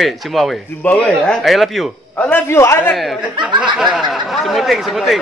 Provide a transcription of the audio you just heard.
Zimbabwe. Zimbabwe, eh? I love you. I love you, I love you. Semuting, semuting.